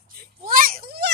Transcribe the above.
What?